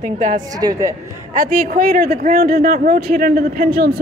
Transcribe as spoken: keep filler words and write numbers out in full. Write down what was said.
Think that has to do with it. At the equator, the ground does not rotate under the pendulum, so